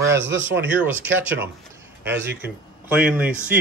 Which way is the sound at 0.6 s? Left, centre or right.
Centre.